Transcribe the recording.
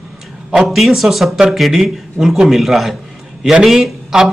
और 370 केडी उनको मिल रहा है। यानी अब।